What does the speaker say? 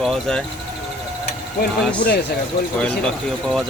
পাওয়া যায়, কোয়েল পাখি পুড়ে গেছে, কোয়েল পাখিও পাওয়া যায়।